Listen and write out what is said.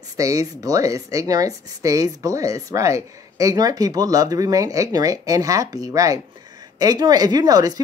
Stays bliss. Ignorance stays bliss, right? Ignorant people love to remain ignorant and happy, right? Ignorant, if you notice,